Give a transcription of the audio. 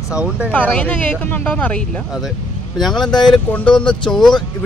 Sound പറയുന്ന കേൾക്കുന്നുണ്ടോന്ന് അറിയില്ല. അതെ, ഞങ്ങൾ എന്തായാലും കൊണ്ടുവന്ന ചോറ്.